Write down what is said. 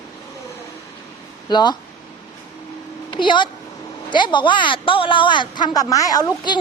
เหรอ พี่ยศ เจ๊บอกว่าโต๊ะเราอ่ะทำกับไม้เอาลูกกลิ้ง